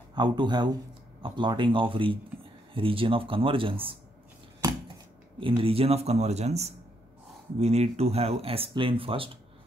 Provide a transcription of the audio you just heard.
How to have a plotting of region of convergence? In region of convergence, we need to have S plane first.